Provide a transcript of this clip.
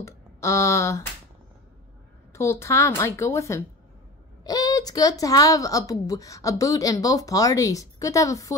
Told Tom I'd go with him. It's good to have a boot in both parties. Good to have a foot.